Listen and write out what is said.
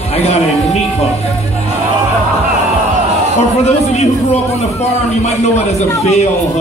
I got a meat hook. Or for those of you who grew up on the farm, you might know it as a bale hook.